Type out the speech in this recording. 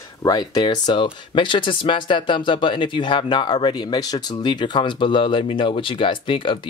Right there. So make sure to smash that thumbs up button if you have not already, and make sure to leave your comments below. Let me know what you guys think of the